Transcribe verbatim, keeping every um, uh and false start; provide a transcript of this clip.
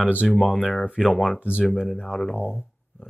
Of zoom on there if you don't want it to zoom in and out at all.